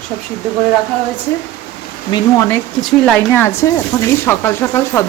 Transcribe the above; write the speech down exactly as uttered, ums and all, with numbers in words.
সব সিদ্ধ করে রাখা হয়েছে। মেনু অনেক কিছুই লাইনে আছে। এখন এই সকাল সকাল।